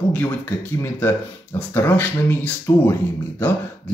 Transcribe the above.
какими-то страшными историями, да,